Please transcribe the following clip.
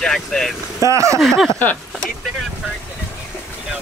Jack says. He's there in person and he's, you know,